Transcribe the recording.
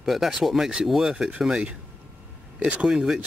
But that's what makes it worth it for me. It's Queen Victoria.